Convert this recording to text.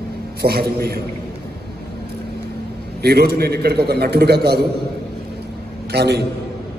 For having me here. ఈరోజు నేను ఇక్కడికి ఒక నటుడుగా కాదు, కానీ